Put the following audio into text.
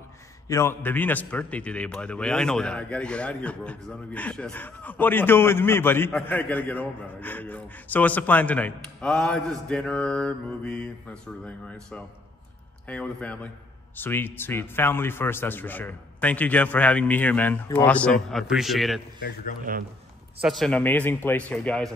You know, Davina's birthday today, by the way. I know that. I gotta get out of here, bro, because I'm gonna be in shit. What are you doing with me, buddy? I gotta get home, man. I gotta get home. So what's the plan tonight? Just dinner, movie, that sort of thing, right? So, hang out with the family. Sweet, sweet. Family first, that's for sure. Thank you again for having me here, man. You're welcome, awesome. Bro. I appreciate it. Thanks for coming. Such an amazing place here, guys.